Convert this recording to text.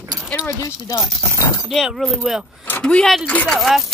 It'll reduce the dust. Yeah, it really will. We had to do that last.